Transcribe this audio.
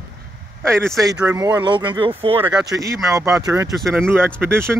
Hey, this is Adrian Moore, Loganville Ford. I got your email about your interest in a new Expedition.